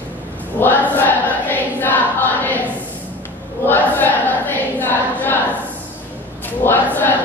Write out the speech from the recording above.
Whatsoever things are honest, whatsoever things are just, whatsoever